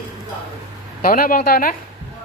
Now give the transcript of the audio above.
តើណាបងតើណា។